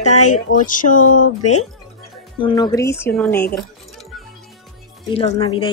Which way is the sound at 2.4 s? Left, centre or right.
Centre.